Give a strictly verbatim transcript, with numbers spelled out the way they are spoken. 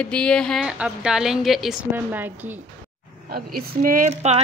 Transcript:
दिए हैं। अब डालेंगे इसमें मैगी। अब इसमें पाँच।